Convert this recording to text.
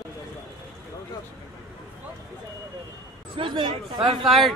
Excuse me. Sir, side.